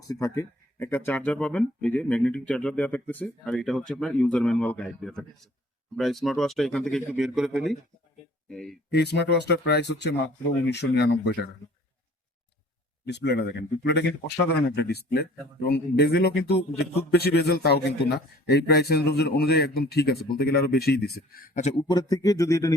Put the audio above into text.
থাকে একটা চার্জার পাবেন, এই যে ম্যাগনেটিক চার্জার দেওয়া থাকতেছে। আর এটা হচ্ছে আপনার user manual guide দেওয়া থাকতেছে। আমরা স্মার্ট ওয়াচটা এখান থেকে একটু বের করে ফেলি। এই স্মার্ট ওয়াচটার প্রাইস হচ্ছে মাত্র 1999 টাকা। ডিসপ্লেটা দেখেন, ডিসপ্লেটা কিন্তু অসাধারণ একটা ডিসপ্লে এবং বেজেলও কিন্তু যে খুব বেশি বেজেল তাও কিন্তু না, এই প্রাইস অনুযায়ী একদম ঠিক আছে, বলতে গেলে আরো বেশিই দিছে। আচ্ছা, উপরের থেকে যদি এটা